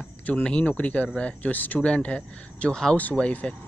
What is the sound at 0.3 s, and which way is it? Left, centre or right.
Speech, centre.